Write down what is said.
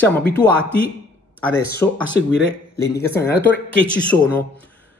Siamo abituati adesso a seguire le indicazioni dell'allenatore che ci sono.